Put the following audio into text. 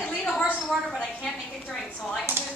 Lead a horse to water, but I can't make it drink, so all I can do is.